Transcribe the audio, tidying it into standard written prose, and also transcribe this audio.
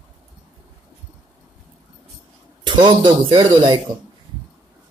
ठोक दो, घुसेड़ दो लाइक को।